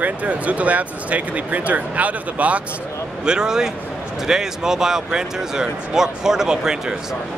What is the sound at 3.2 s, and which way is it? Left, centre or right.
Speech, centre.